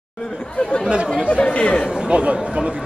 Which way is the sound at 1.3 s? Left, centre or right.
Left.